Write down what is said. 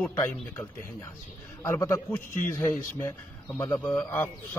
Time निकलते हैं यहाँ से। अलबत्ता कुछ चीज़ है इसमें, मतलब आप।